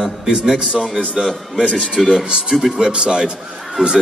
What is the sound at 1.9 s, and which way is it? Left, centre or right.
Speech, centre.